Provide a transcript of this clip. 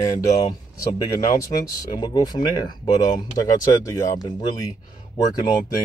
And some big announcements, and we'll go from there. But like I said to y'all, I've been really working on things.